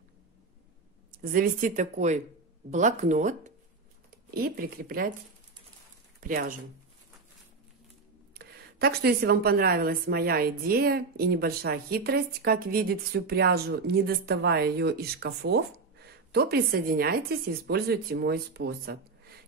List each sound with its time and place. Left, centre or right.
1.1 s a woman's voice: right
6.2 s a woman's voice: right
8.4 s a woman's voice: right